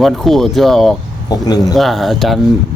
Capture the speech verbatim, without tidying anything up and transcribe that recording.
วันคู่ที่ว่าออก หกหนึ่ง อ่าอาจารย์